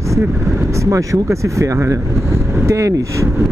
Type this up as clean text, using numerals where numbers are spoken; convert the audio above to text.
Se machuca, se ferra, né? Tênis.